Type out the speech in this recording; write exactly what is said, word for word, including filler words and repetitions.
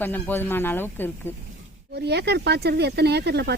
கொஞ்சம் போதுமான அளவுக்கு இருக்குது. ஒரு ஏக்கர் பாய்ச்சறது எத்தனை ஏக்கரில்?